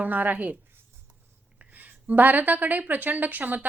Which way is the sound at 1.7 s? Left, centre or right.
Right.